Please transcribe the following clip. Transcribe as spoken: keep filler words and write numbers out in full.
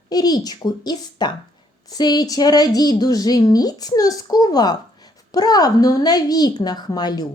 Річку і стан. Цей чародій дуже міцно скував, вправно на вікнах малював.